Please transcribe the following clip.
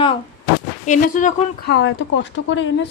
নাও, এনেছো যখন খাও, এত কষ্ট করে এনেছো।